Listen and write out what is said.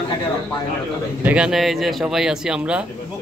এখানে এই যে সবাই আছি আমরা।